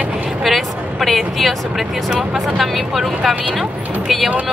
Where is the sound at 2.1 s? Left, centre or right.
Centre.